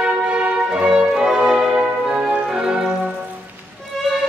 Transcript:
(no speech)